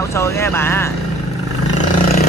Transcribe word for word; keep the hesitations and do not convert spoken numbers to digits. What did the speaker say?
Xôi cái bà ha.